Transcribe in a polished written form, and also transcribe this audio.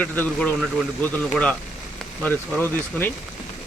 దగ్గర కూడా ఉన్నటువంటి గోతులను కూడా మరి చొరవ తీసుకుని.